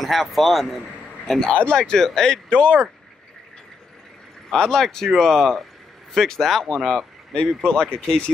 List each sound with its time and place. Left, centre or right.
0.0 s speech: centre
1.5 s speech: left
1.8 s speech: centre
4.6 s speech: centre
7.6 s speech: left